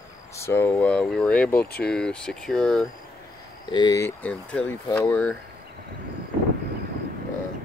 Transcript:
So we were able to secure a IntelliPower.